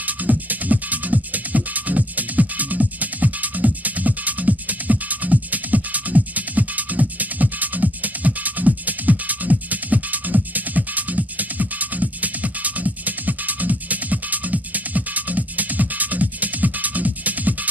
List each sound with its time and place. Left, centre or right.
0.0 s music: right